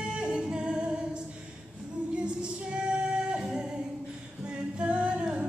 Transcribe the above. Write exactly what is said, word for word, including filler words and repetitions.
Weakness, who gives me strength with thine.